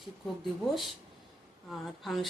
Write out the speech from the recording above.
শিক্ষক দিবস আর ফাংশন।